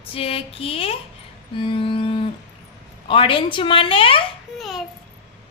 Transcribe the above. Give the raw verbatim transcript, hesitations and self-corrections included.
হচ্ছে কি অরেঞ্জ মানে?